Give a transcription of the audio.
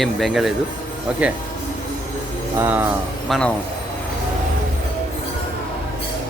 ఏం బెంగలేదు. ఓకే, మనం.